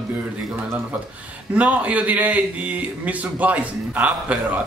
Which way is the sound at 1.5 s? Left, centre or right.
Centre.